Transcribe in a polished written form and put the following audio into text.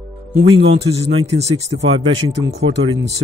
Moving on to this 1965 Washington quarter in